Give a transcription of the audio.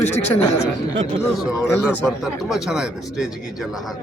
Restriction ಇದೆ sir. So ಅವರೆಲ್ಲರೂ ಬರ್ತಾರೆ. ತುಂಬ ಚೆನ್ನಾಗಿದೆ. ಸ್ಟೇಜ್ ಗೀಜ್ ಎಲ್ಲ ಹಾಕಿ.